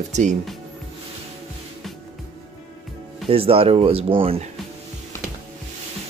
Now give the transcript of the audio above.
15, his daughter was born.